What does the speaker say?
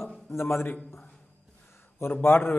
இந்த மாதிரி ஒரு பார்டர்.